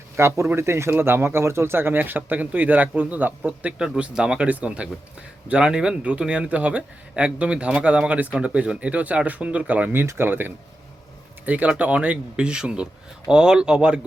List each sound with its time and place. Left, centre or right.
0.2 s speech: right
10.1 s speech: right
11.4 s speech: right